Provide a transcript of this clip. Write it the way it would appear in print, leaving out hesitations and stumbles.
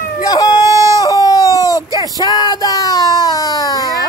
Yahoo! Queixada!